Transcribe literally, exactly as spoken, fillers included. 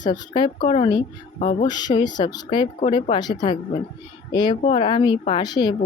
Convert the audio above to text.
Subscribe করনি, অবশ্যই subscribe করে পাশে থাকবেন। এরপর আমি পাশে।